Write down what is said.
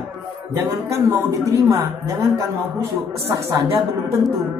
Jangankan mau diterima, jangankan mau khusyuk, sah saja belum tentu.